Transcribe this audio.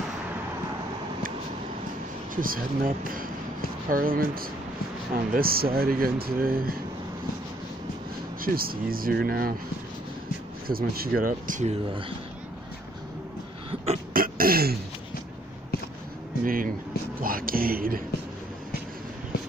Just heading up Parliament on this side again today. It's just easier now because once you get up to main blockade,